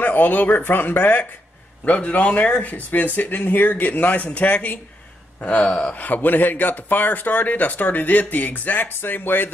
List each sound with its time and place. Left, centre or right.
0.0 s speech: left
1.9 s speech: left
6.0 s speech: left